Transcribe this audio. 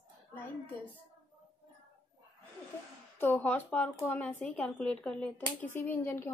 Like this. Okay, तो horse power को हम ऐसे ही कैलकुलेट कर लेते हैं। किसी भी इंजन के।